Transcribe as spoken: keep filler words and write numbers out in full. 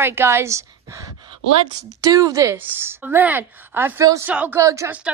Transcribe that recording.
Alright, guys, let's do this. Man, I feel so good just.